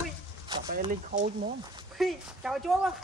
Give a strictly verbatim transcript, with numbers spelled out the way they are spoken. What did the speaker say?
តែពេលលេងខូចហ្មង ចោលជួប។